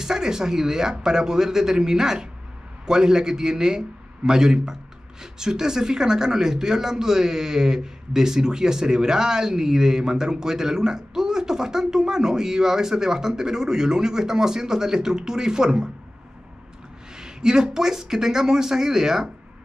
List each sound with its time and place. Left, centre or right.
0.0 s speech: centre
17.1 s speech: centre